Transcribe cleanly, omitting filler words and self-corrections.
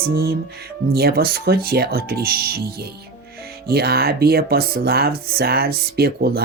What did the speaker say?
С ним не восхоте отрещи ей. И Абия посла в царь.